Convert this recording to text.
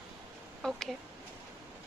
Okay.